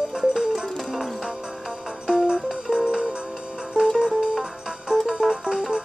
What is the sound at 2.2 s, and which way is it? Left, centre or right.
Music, centre.